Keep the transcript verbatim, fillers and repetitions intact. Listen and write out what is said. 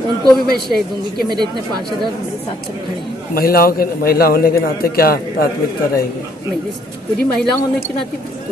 उनको भी मैं श्रेय दूंगी कि मेरे इतने पार्षद और मेरे साथ सब खड़े हैं। महिलाओं के महिला होने के नाते क्या प्राथमिकता रहेगी? मेरी पूरी महिला होने के नाते।